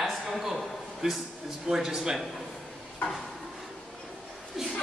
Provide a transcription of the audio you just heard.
Ask Uncle. This boy just went.